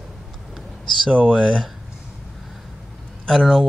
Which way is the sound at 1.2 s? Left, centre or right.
Right.